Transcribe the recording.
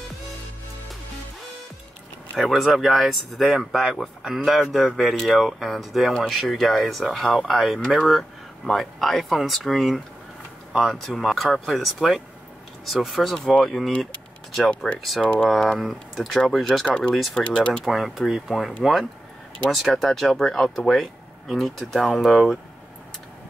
Hey, what is up guys? Today I'm back with another video, and today I want to show you guys how I mirror my iPhone screen onto my CarPlay display. So first of all, you need the jailbreak. So the jailbreak just got released for 11.3.1. Once you got that jailbreak out the way, you need to download